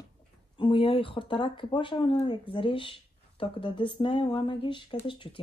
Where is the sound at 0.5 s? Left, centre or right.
Centre.